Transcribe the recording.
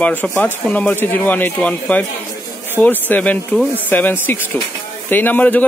1205। Phone number হচ্ছে 01815472762। তো এই নাম্বারে যোগাযোগ।